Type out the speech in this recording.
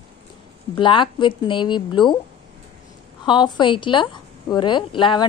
Black with navy blue, half ஒயிட்டில் ஒரு lavender.